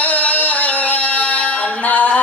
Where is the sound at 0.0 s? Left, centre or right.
Left.